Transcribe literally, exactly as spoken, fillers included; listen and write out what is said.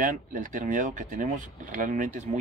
Vean el terminado que tenemos, realmente es muy